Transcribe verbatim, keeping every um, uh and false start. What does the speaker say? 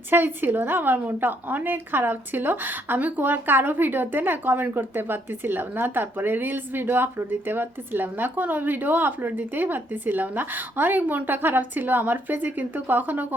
ইচ্ছাই ছিল না, আমার মনটা অনেক খারাপ ছিল। আমি কারো ভিডিওতে না কমেন্ট করতে পারতেছিলাম না, তারপরে reels video upload দিতে পারতেছিলাম না, কোনো ভিডিও আপলোড দিতেই পারতেছিলাম না। অনেক মনটা খারাপ ছিল। আমার পেজে কিন্তু কখনো।